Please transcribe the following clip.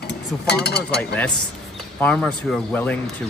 So farmers like this, farmers who are willing to